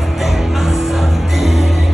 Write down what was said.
Think myself.